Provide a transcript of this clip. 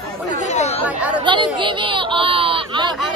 What is giving? Like, out of What is giving? I